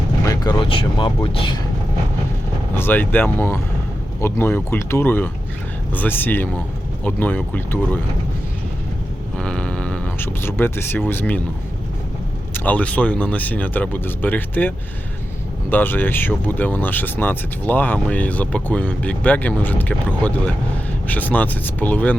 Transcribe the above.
Ми, коротше, мабуть, зайдемо одною культурою, засіємо одною культурою, щоб зробити сівозміну. Але сою на насіння треба буде зберегти. Навіть якщо буде вона 16 влага, ми її запакуємо в бікбеги, ми вже таке проходили 16,5.